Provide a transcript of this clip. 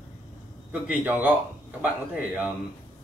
Cực kỳ nhỏ gọn, các bạn có thể.